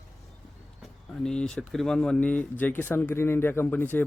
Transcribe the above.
आणि शेतकरी बांधवांनी जय किसान ग्रीन इंडिया कंपनीचे.